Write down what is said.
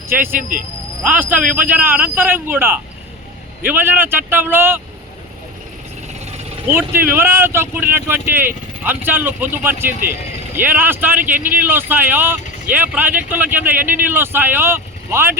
చేసింది. రాష్ట్ర విభజన అనంతరం కూడా విభజన చట్టంలో పూర్తి వివరాలతో కూడినటువంటి అంశాలను పొందుపరిచింది. ఏ రాష్ట్రానికి ఎన్ని నీళ్లు వస్తాయో, ఏ ప్రాజెక్టుల కింద ఎన్ని నీళ్లు వస్తాయో వాటి.